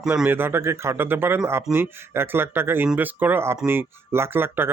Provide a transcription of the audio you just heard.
আপনার মেধাটাকে খাটাতে পারেন, আপনি 1 লাখ টাকা ইনভেস্ট করে আপনি লাখ লাখ টাকা।